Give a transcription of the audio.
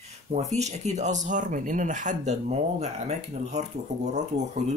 ومفيش أكيد أظهر من اننا نحدد مواضع أماكن ال heart وحجراته وحدوده.